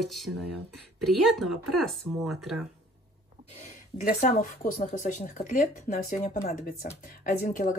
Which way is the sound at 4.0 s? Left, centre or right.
Left.